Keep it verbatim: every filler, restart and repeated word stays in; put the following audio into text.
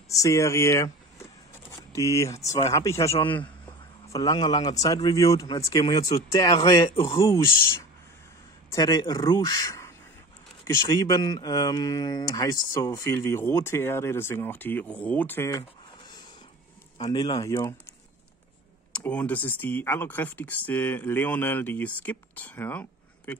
Serie. Die zwei habe ich ja schon von langer, langer Zeit reviewed. Und jetzt gehen wir hier zu Terre Rouge. Terre Rouge geschrieben, ähm, heißt so viel wie rote Erde, deswegen auch die rote Anilla hier. Und das ist die allerkräftigste Leonel, die es gibt. Ja, wir